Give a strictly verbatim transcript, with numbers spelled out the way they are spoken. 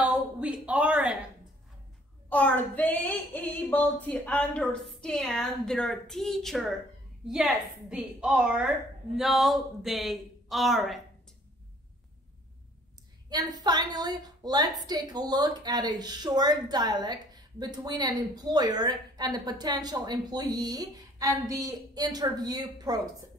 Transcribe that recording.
No, we aren't. Are they able to understand their teacher? Yes, they are. No, they aren't. And finally, let's take a look at a short dialogue between an employer and a potential employee and the interview process.